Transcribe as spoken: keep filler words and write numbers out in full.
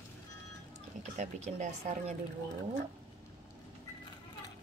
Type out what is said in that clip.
Oke, kita bikin dasarnya dulu.